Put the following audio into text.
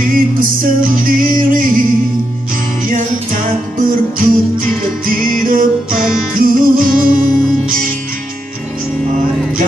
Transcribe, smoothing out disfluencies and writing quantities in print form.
Diriku sendiri yang tak berkutik di depanku.